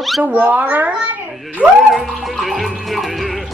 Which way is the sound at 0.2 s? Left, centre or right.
Right.